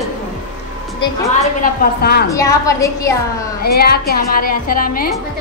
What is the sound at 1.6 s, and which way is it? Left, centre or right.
Speech, left.